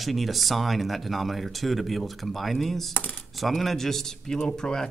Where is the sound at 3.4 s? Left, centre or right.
Centre.